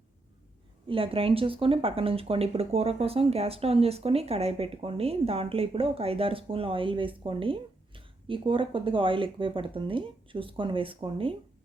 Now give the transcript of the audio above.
ఇలా గ్రైండ్ చేసుకొని పక్కన ఉంచుకోండి. ఇప్పుడు కూర కోసం గ్యాస్ ఆన్ చేసుకొని కడాయి పెట్టుకోండి. దాంట్లో ఇప్పుడు ఒక 5-6 స్పూన్ల ఆయిల్ వేసుకోండి. ఈ కూర కొద్దిగా ఆయిల్ ఎక్కువే పడుతుంది, చూసుకొని వేసుకోండి.